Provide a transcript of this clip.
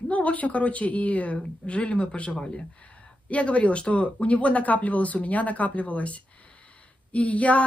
Ну, в общем, короче, и жили мы, поживали. Я говорила, что у него накапливалось, у меня накапливалось. И я